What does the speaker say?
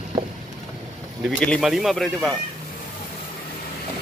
Dibikin 55 berarti, Pak.